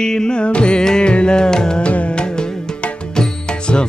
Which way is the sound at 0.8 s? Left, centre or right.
Left.